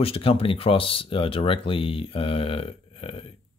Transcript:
Pushed a company across directly.